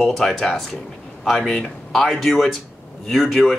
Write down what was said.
Multitasking. I mean, I do it, you do it.